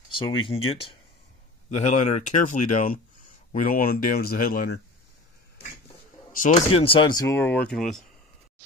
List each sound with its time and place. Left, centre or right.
0.4 s speech: left
6.3 s speech: left
6.7 s speech: left; by 8.0 s centre